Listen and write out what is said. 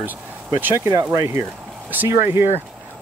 But check it out right here. See right here?